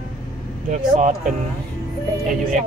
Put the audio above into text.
เลือกซอสเป็น AUX.